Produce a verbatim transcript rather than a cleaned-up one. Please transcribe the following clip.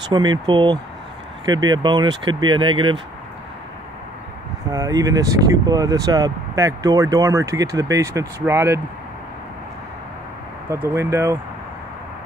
Swimming pool could be a bonus, could be a negative. Uh, even this cupola, this uh, back door dormer to get to the basement's rotted above the window.